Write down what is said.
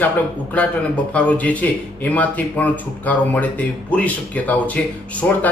આપણે ઉકળાટ અને બફારો જે છે એમાંથી પણ છુટકારો મળે તેવી પૂરી શક્યતાઓ છે. 16.